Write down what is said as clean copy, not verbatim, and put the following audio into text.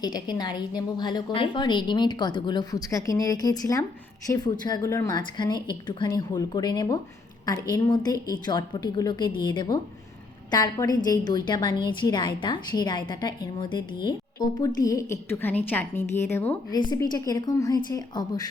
এটাকে নাড়িয়ে নেব ভালো করে। তারপর রেডিমেড কতগুলো ফুচকা কিনে রেখেছিলাম, সেই ফুচকাগুলোর মাঝখানে একটুখানি হোল করে নেব আর এর মধ্যে এই চটপটিগুলোকে দিয়ে দেব। তারপরে যেই দইটা বানিয়েছি রায়তা, সেই রায়তাটা এর মধ্যে দিয়ে ওপর দিয়ে একটুখানি চাটনি দিয়ে দেবো। রেসিপিটা কীরকম হয়েছে অবশ্যই।